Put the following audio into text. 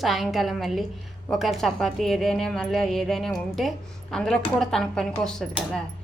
సాయంకాలం మళ్ళీ ఒకవేళ చపాతీ ఏదైనా మళ్ళీ ఏదైనా ఉంటే అందులో కూడా తనకు పనికి వస్తుంది కదా.